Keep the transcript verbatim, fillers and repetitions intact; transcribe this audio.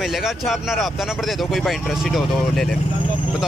मिलेगा। अच्छा, अपना राब्ता नंबर दे दो, कोई भाई इंटरेस्टेड हो तो ले ले। बताओ।